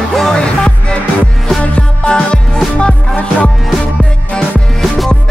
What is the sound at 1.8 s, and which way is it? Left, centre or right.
Music, left.